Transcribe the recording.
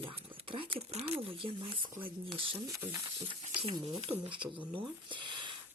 Третє правило є найскладнішим. Чому? Тому що воно